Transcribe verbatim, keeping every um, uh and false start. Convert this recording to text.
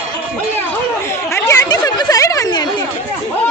Aunty, aunty, ಸ್ವಲ್ಪ side ಬನ್ನಿ aunty.